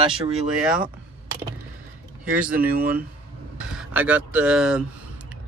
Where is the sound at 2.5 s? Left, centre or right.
Right.